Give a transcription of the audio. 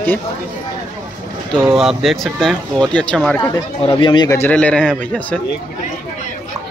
तो आप देख सकते हैं बहुत ही अच्छा मार्केट है। और अभी हम ये गजरे ले रहे हैं भैया से।